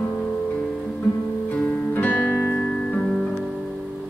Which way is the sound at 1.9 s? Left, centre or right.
Left.